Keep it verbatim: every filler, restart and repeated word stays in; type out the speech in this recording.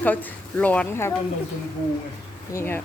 เขาร้อนครับ ต้นนมชมพูไง นี่ครับ